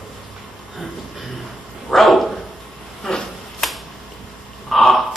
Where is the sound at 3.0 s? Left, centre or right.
Centre.